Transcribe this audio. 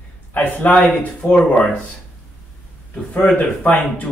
I slide it forwards to further fine-tune.